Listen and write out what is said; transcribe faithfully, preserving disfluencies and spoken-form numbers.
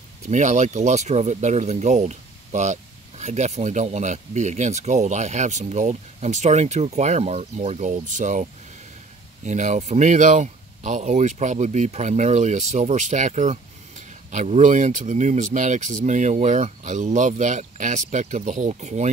To me, I like the luster of it better than gold, but I definitely don't want to be against gold. I have some gold. I'm starting to acquire more, more gold. So, you know, for me though, I'll always probably be primarily a silver stacker. I really into the numismatics, as many are aware. I love that aspect of the whole coin.